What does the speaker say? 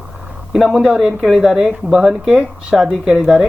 ಇನ್ನು ಮುಂದೆ ಅವ್ರು ಏನು ಕೇಳಿದ್ದಾರೆ? ಬಹನ್ ಕೆ ಶಾದಿ ಕೇಳಿದ್ದಾರೆ.